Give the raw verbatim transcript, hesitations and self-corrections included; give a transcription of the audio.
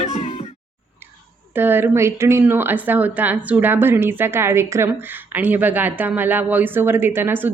तर मैत्रिणींनो, असा होता चुडा भरणीचा कार्यक्रम. आणि हे बघा, आता मला व्हॉइस ओव्हर देताना सुद्धा.